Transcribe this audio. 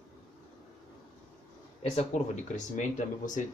Essa curva de crescimento também você